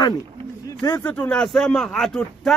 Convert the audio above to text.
Sisi tunasema hatutaki.